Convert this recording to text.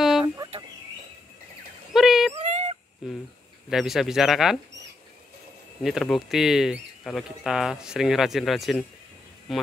Urip. Udah bisa bicara kan? Ini terbukti kalau kita sering rajin-rajin.